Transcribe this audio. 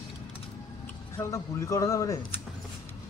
শালাটা গুলি করা যাবে রে।